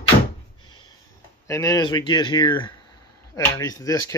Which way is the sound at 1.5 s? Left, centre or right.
Centre.